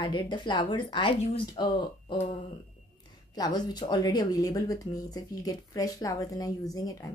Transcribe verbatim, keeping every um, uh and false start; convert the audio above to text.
Added the flowers. I've used uh, uh, flowers which are already available with me. So if you get fresh flowers and I'm using it, I'm